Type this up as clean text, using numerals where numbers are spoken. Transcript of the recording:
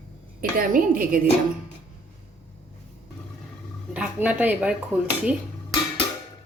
এটা আমি ঢেকে দিলাম। ঢাকনাটা এবার খুলছি।